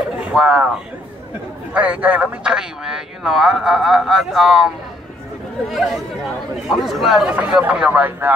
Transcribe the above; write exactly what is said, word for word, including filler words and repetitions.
Wow. Hey, hey, let me tell you, man, you know, I, I, I, I um, I'm just glad to be up here right now.